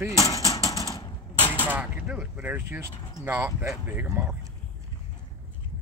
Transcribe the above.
Big, we might could do it, but there's just not that big a market.